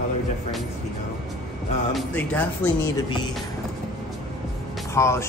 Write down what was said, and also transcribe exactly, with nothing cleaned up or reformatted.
Color difference, you know. Um, they definitely need to be polished.